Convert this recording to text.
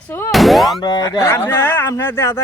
আমরা এটা আপনার।